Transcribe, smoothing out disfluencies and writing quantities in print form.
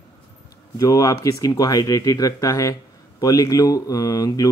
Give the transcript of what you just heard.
जो आपकी स्किन को हाइड्रेटेड रखता है। पॉलीग्लू।